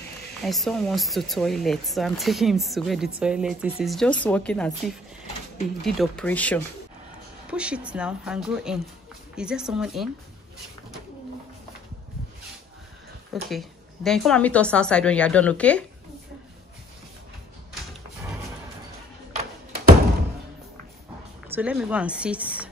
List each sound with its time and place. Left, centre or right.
0.4 s speech: centre
13.3 s speech: centre
19.3 s music: right
21.5 s speech: centre